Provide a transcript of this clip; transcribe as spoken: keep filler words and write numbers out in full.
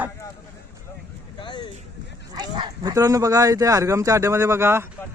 मित्रांनो बघा, इथे हरगमच्या अड्ड्यामध्ये बघा.